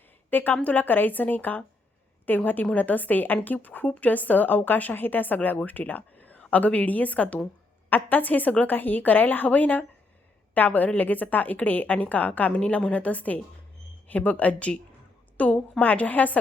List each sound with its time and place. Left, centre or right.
0.3 s a woman's voice: left